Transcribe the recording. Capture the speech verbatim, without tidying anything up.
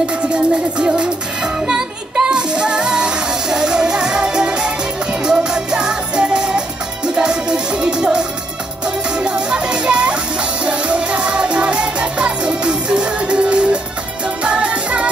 たちが流すよ涙は朝の流れに身を任せ、向かってくきっとこの日の果てへ。朝の流れが加速する。止まらない。